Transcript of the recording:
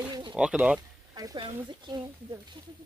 Ó, que da hora. Aí põe uma musiquinha.